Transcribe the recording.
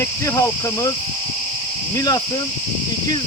Emekçi halkımız Milas'ın ikiz